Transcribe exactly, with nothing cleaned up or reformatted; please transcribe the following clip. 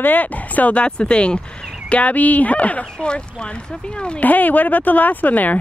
It. So that's the thing. Gabby. I added a fourth one, so if you only. Hey, what about the last one there?